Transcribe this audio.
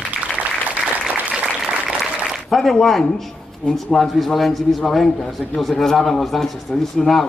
Fa 10 anys, uns quants bisbalencs i bisbalenques a qui els agradaven les danses tradicionals.